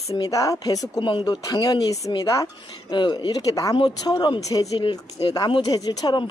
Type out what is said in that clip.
있습니다. 배수구멍도 당연히 있습니다. 이렇게 나무 재질처럼.